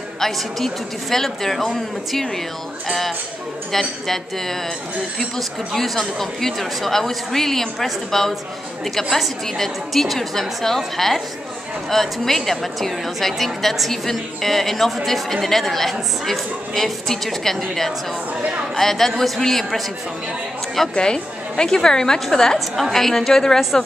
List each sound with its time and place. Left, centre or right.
0.2 s a woman's voice: centre
18.8 s speech: centre
20.9 s speech: centre
22.8 s speech: centre